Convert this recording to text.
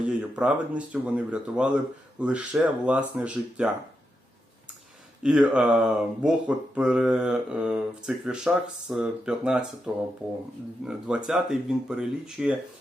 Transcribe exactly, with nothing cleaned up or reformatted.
Праведністю вони врятували б лише власне життя. І е, Бог от пере, е, в цих віршах з п'ятнадцятого по двадцятий він перелічує.